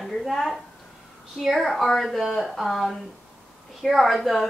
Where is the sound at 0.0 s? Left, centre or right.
Centre.